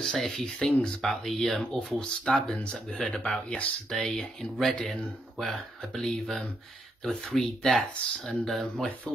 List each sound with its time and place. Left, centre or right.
0.0 s speech: centre
1.7 s speech: centre
3.9 s speech: centre